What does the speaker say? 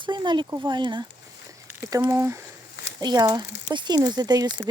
Рослина лікувальна. І тому я постійно задаю собі.